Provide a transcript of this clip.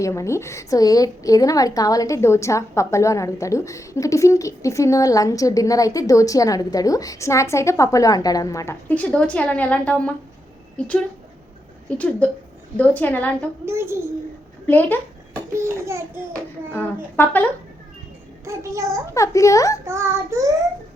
అని. సో ఏదైనా వాడికి కావాలంటే దోచ, పప్పలు అని అడుగుతాడు. ఇంకా టిఫిన్కి tiffin, lunch, dinner అయితే దోచి అని అడుగుతాడు. స్నాక్స్ అయితే పప్పలు అంటాడు అనమాట. దీక్ష, దోచి ఎలా అంటావమ్మా? ఇచ్చుడు ఇచ్చుడు, దోచి అని ఎలా అంటావు? ప్లేట్, పప్పలు, పప్పలు.